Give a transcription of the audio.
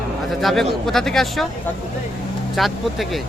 আচ্ছা, যাবে কোথা থেকে আসছো? চাঁদপুর থেকে।